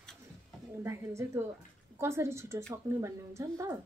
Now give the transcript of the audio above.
हुँदाखेरि चाहिँ त्यो कसरी छिटो सक्ने भन्ने हुन्छ नि त।